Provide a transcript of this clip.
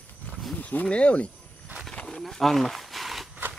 นี่สูงแล้วนี่ อันมา